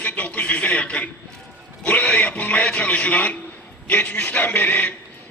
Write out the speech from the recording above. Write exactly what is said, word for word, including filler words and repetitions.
dokuz yüze yakın. Burada yapılmaya çalışılan geçmişten beri